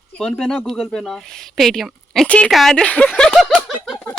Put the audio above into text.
Phone పేనా, Google పేనా? Paytm. కాదు.